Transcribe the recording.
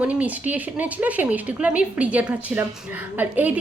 মিষ্টি এনেছিল, সেই মিষ্টিগুলো আমি ফ্রিজে ঢাকছিলাম। আর এই।